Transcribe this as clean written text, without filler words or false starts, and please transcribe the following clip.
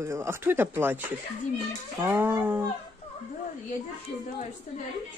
А кто это плачет? Дима. А. Да, я держу, давай, вставляй ручку.